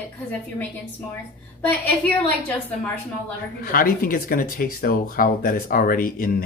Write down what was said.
Because if you're making s'mores. But if you're like just a marshmallow lover who How do you think it's going to taste though, how that is already in